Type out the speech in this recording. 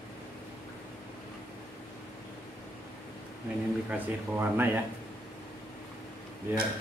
Ini dikasih pewarna ya, biar.